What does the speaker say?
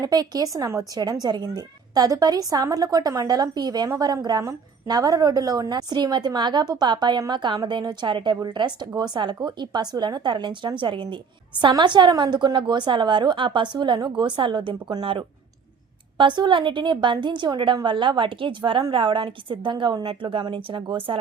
దానిపై కేసు నమోదు చేయడం జరిగింది. తదుపరి సామర్లకోట మండలం పి వేమవరం గ్రామం నవర రోడ్డులో ఉన్న శ్రీమతి మాగాపు పాపాయమ్మ కామధేను చారిటబుల్ ట్రస్ట్ గోశాలకు ఈ పశువులను తరలించడం జరిగింది. సమాచారం అందుకున్న గోశాల వారు ఆ పశువులను గోశాలలో దింపుకున్నారు. పశువులన్నిటినీ బంధించి ఉండడం వల్ల వాటికి జ్వరం రావడానికి సిద్ధంగా ఉన్నట్లు గమనించిన గోశాల